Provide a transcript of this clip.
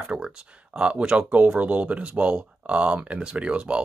Afterwards, which I'll go over a little bit as well in this video as well.